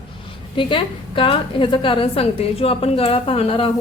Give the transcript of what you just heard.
ठीक आहे का? ह्याचं कारण सांगते. जो आपण गळा पाहणार आहोत.